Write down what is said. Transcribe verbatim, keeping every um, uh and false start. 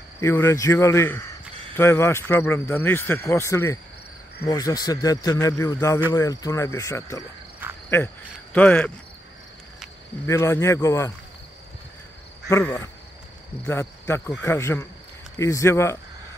I uređivali, to je vaš problem. Da niste kosili, možda se dete ne bi udavilo jer tu ne bi šetalo. E, to je bila njegova prva, da tako kažem, izjava.